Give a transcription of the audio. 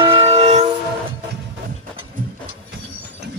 (no speech)